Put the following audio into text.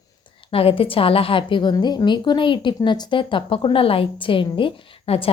నాకైతే చాలా హ్యాపీగా ఉంది. మీకు ఈ టిప్ నచ్చితే తప్పకుండా లైక్ చేయండి. నా